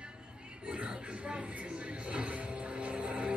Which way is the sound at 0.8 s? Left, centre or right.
Right.